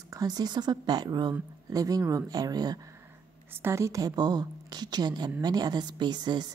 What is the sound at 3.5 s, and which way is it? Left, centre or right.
A woman's voice, right.